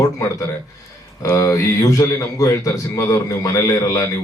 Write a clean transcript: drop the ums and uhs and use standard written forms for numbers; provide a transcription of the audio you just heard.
ಮಾಡ್ತಾರೆ. ಈ ಯೂಶಲಿ ನಮಗೂ ಹೇಳ್ತಾರೆ ಸಿನಿಮಾದವ್ರು, ನೀವು ಮನೇಲೇ ಇರಲ್ಲ, ನೀವು.